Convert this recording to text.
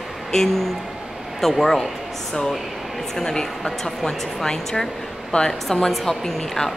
in the world. So it's gonna be a tough one to find her, but someone's helping me out.